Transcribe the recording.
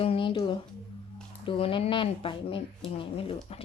ตรงนี้ดูแน่นๆไปไม่ยังไงไม่รู้